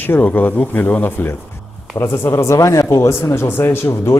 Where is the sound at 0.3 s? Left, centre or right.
Left.